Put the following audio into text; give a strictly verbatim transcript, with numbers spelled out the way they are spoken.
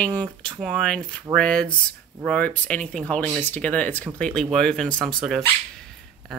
Twine, threads, ropes, anything holding this together. It's completely woven, some sort of